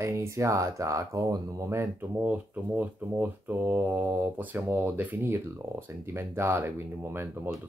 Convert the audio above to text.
È iniziata con un momento molto molto molto, possiamo definirlo sentimentale, quindi un momento molto